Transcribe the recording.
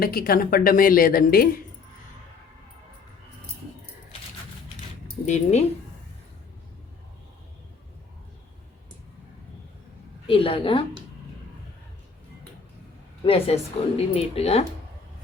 ఎండకి కనపడమే లేదండి. దీన్ని ఇలాగా వేసేసుకోండి నీట్గా.